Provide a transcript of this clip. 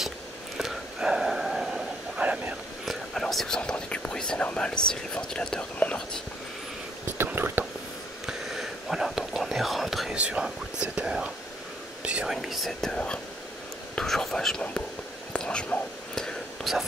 À la mer. Alors si vous entendez du bruit, c'est normal, c'est les ventilateurs de mon ordi qui tournent tout le temps. Voilà, donc on est rentré sur un coup de 7h, 6h30, 7h. Toujours vachement beau, franchement. Nous avons